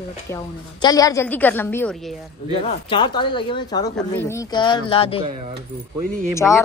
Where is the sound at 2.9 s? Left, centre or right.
Centre.